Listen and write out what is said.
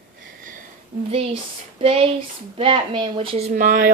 The Space Batman, which is my